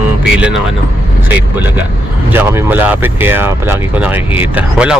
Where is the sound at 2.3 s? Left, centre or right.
Centre.